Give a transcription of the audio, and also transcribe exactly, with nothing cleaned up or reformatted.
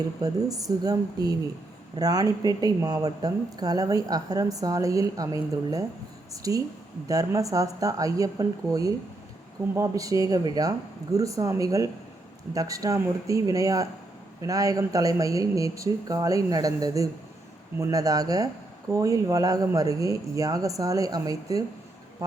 இருப்பது சுகம் டிவி. ராணிப்பேட்டை மாவட்டம் கலவை அகரம் சாலையில் அமைந்துள்ள ஸ்ரீ தர்மசாஸ்தா ஐயப்பன் கோயில் கும்பாபிஷேக விழா குருசாமிகள் தட்சிணாமூர்த்தி வினயா விநாயகம் தலைமையில் நேற்று காலை நடந்தது. முன்னதாக கோயில் வளாகம் அருகே யாகசாலை அமைத்து.